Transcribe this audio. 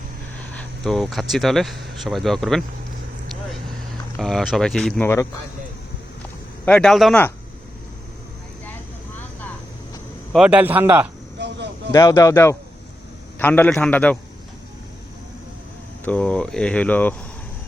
তো খাচ্ছি তাহলে, সবাই দোয়া করবেন। সবাইকে ঈদ মোবারক। এই ডাল দাও না, ও ডাল ঠান্ডা দাও, দাও দাও, ঠান্ডা হলে ঠান্ডা দাও। তো এই হলো।